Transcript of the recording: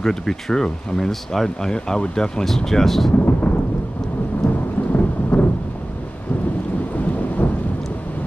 Good to be true. I mean, this I would definitely suggest.